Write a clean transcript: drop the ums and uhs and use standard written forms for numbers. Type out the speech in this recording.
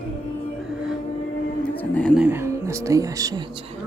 Це, наверное, настоящее.